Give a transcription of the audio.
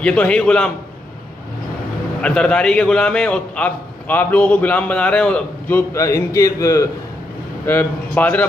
ये तो है ही गुलाम, ज़रदारी के गुलाम है और आप लोगों को गुलाम बना रहे हैं। और जो इनके बहादुर।